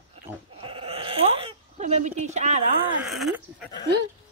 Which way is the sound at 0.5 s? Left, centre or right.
Right.